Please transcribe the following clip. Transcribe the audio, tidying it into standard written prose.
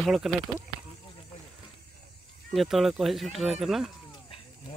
ᱦᱚᱲ ᱠᱟᱱᱟ ᱠᱚ, ᱡᱚᱛᱚ ᱦᱚᱲ ᱠᱚ ᱦᱮᱡ ᱥᱮᱴᱮᱨ ᱟᱠᱟᱱᱟ᱾